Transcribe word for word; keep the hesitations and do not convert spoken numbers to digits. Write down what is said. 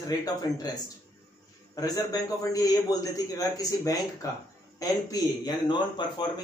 Rate of interest. Reserve Bank of India ये बोल देती है कि अगर किसी बैंक का N P A यानी नॉन परफॉर्मिंग।